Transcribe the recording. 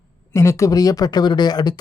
നിനക്ക് പ്രിയപ്പെട്ടവരുടെ അടുക്കൽ.